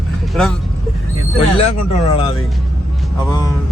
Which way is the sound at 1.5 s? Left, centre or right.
Centre.